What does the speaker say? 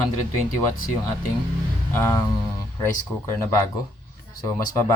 120 watts yung ating rice cooker na bago. So mas mababa.